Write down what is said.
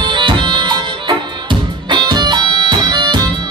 (no speech)